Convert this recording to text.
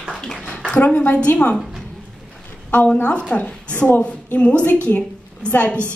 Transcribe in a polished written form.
Кроме Вадима, а он автор слов и музыки в записи.